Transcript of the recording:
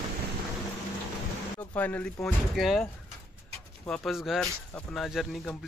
लोग फाइनली पहुंच चुके हैं वापस घर, अपना जर्नी कंप्लीट।